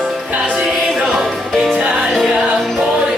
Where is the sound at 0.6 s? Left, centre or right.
Centre.